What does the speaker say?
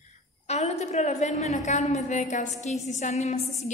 Άλλοτε προλαβαίνουμε να κάνουμε 10 ασκήσεις αν είμαστε.